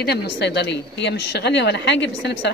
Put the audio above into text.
كده من الصيدلية، هي مش غالية ولا حاجة، بس أنا بصراحة.